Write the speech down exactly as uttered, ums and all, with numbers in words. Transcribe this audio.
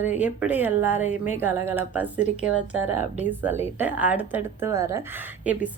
எப்படி எல்லாரையுமே கலகலப்பாக சிரிக்க வச்சார் அப்படின்னு சொல்லிட்டு அடுத்தடுத்து வர எபிசோட்.